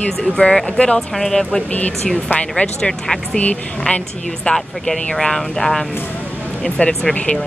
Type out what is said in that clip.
Use Uber. A good alternative would be to find a registered taxi and to use that for getting around instead of sort of hailing.